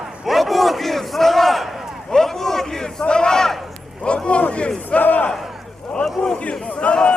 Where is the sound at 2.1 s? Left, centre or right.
Centre.